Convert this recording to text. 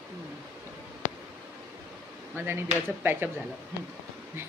माझं आणि देवाचं पॅचअप झालं.